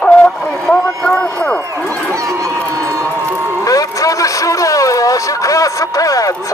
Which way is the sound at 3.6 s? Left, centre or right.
Left.